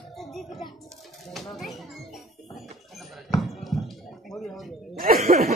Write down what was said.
हो गया।